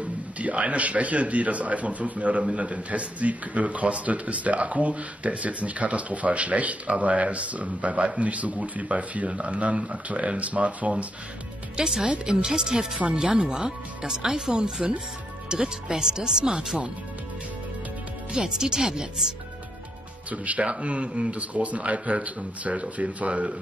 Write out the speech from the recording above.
Die eine Schwäche, die das iPhone 5 mehr oder minder den Testsieg kostet, ist der Akku. Der ist jetzt nicht katastrophal schlecht, aber er ist bei weitem nicht so gut wie bei vielen anderen aktuellen Smartphones. Deshalb im Testheft von Januar das iPhone 5, drittbestes Smartphone. Jetzt die Tablets. Zu den Stärken des großen iPad zählt auf jeden Fall